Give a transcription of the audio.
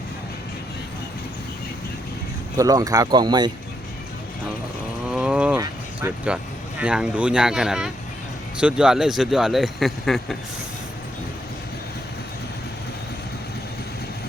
ทดลองขากล้องใหม่ โอ้ สุดยอด ย่างดูย่างขนาดนั้น สุดยอดเลย สุดยอดเลย